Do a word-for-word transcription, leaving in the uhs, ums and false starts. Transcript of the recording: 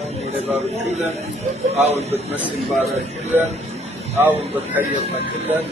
إلى باب كلن أو بتمسم بارا كلن أو بتخير كلن.